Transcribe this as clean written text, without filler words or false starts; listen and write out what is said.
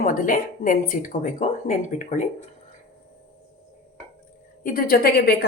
ಮೊದಲೇ ನೆನೆಸಿಟ್ಕೋಬೇಕು, ನೆನ್ಪಿಟ್ಕೊಳ್ಳಿ. ಇದ್ರ ಜೊತೆಗೆ.